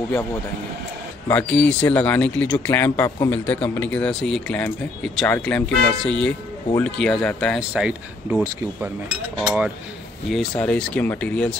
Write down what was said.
वो भी आपको बताएंगे। बाकी इसे लगाने के लिए जो क्लैंप आपको मिलता है कंपनी की तरफ से, ये क्लैंप है। ये 4 क्लैंप की मदद से ये होल्ड किया जाता है साइड डोर्स के ऊपर में। और ये सारे इसके मटेरियल्स।